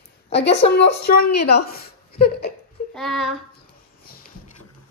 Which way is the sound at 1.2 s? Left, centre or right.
Left.